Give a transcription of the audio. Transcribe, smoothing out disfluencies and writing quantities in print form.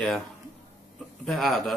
Yeah, a bit harder.